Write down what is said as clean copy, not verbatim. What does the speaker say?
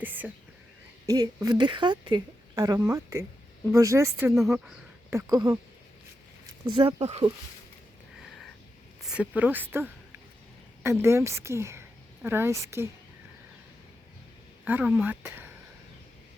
І вдихати аромати божественного такого запаху. Це просто едемський райський аромат.